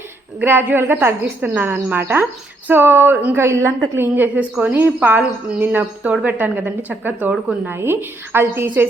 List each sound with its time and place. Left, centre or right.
0.4 s a woman's voice: right
7.7 s speech: right